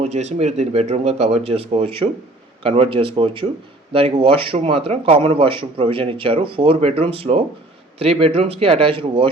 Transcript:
చేసి మీరు దీన్ని బెడ్రూమ్గా కన్వర్ట్ చేసుకోవచ్చు. దానికి వాష్రూమ్ మాత్రం common washroom provision ఇచ్చారు. 4 బెడ్రూమ్స్లో 3 బెడ్రూమ్స్కి అటాచ్డ్.